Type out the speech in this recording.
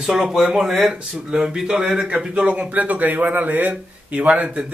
Eso lo podemos leer, los invito a leer el capítulo completo, que ahí van a leer y van a entender.